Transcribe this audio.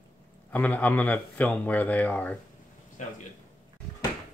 I'm gonna film where they are. Sounds good.